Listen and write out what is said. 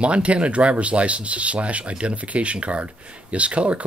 Montana driver's license slash identification card is color